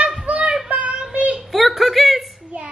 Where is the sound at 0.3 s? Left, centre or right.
Right.